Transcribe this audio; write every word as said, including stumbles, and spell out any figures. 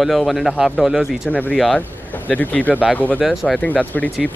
One and a half dollars each and every hour that you keep your bag over there. So I think that's pretty cheap.